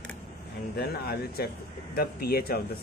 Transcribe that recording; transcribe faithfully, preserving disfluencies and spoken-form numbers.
And then I will check the pH of the